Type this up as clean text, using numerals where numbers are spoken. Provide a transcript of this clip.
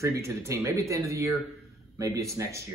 Contribute to the team. Maybe at the end of the year, maybe it's next year.